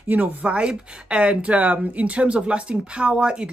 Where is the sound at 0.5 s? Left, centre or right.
Right.